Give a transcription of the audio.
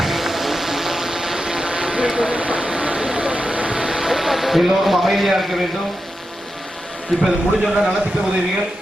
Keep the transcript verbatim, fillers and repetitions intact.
எல்லோரும் அமைதியாக இருக்க வேண்டும். இப்ப இது முடிஞ்சோன்னா நலத்திட்ட உதவிகள்.